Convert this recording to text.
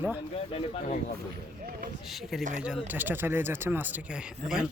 শিকারি ভাইজান চেষ্টা চালিয়ে যাচ্ছে মাছটিকে।